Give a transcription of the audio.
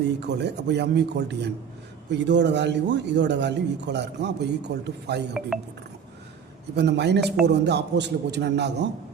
Equal. அப்போ M equal to என். இப்போ இதோட வேல்யூவும் இதோட வேல்யூ ஈக்குவலாக இருக்கும். அப்போ ஈக்குவல் டு 5 அப்படின்னு போட்டுருக்கோம். இப்போ இந்த -4 வந்து ஆப்போசிட்டில் போச்சுன்னா என்ன ஆகும்?